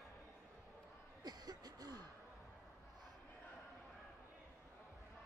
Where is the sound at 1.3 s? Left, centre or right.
Right.